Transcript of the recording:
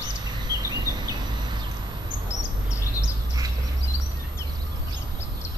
(no speech)